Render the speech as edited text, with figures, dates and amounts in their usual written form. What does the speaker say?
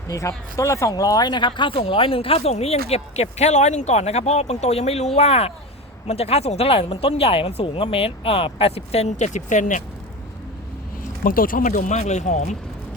นี่ครับต้นละ200นะครับค่าส่ง100ค่าส่งนี้ยังเก็บแค่100ก่อนนะครับเพราะบางโตยังไม่รู้ว่า มันจะค่าส่งเท่าไหร่มันต้นใหญ่มันสูงอะเมตร80 เซน70 เซนเนี่ย บางโตชอบมาดมมากเลยหอม